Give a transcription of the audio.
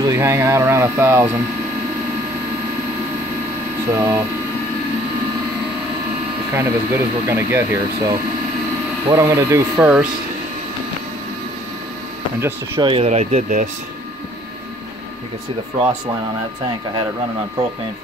Usually hanging out around 1,000. So we're kind of as good as we're going to get here. So what I'm going to do first, and just to show you that I did this, you can see the frost line on that tank. I had it running on propane.